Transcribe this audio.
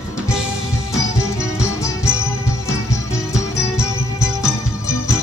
(no speech)